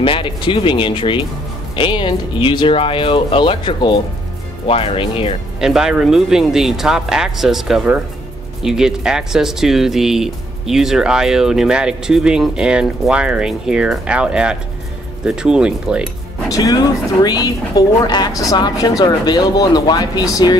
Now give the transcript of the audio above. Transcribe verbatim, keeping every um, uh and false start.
Pneumatic tubing entry and user I O electrical wiring here. And by removing the top access cover, you get access to the user I O pneumatic tubing and wiring here out at the tooling plate. Two, three, four axis options are available in the Y P series.